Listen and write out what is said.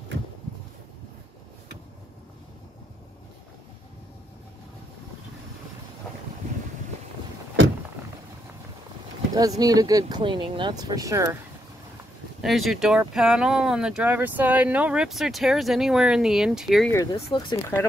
Does need a good cleaning, that's for sure. There's your door panel on the driver's side. No rips or tears anywhere in the interior. This looks incredible.